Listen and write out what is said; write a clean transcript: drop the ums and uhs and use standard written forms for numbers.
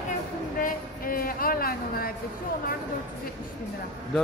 Mevsimde R-Line olarak geçiyor. Onlar da 470 bin lira.